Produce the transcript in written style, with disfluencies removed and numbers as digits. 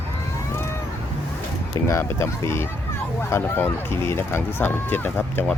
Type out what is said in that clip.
เป็นงานประจำปี พระนครคีรีนะครั้งที่37นะครับจังหวัด